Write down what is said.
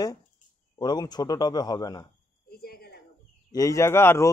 ওরকম ছোট টবে হবে না, এই জায়গা আর রোদ।